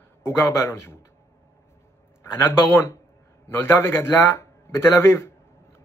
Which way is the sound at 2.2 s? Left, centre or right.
Left.